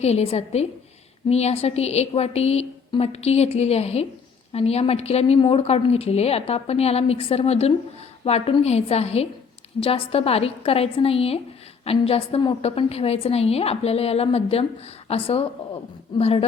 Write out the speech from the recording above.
केले जाते. मी यासाठी एक वाटी मटकी घेतलेली आहे आणि या मटकीला मी मोड काढून घेतलेले आहे. आता आपण याला मिक्सरमधून वाटून घ्यायचं आहे. जास्त बारीक करायचं नाही आहे आणि जास्त मोठं पण ठेवायचं नाही आहे. आपल्याला याला मध्यम असं भरडं.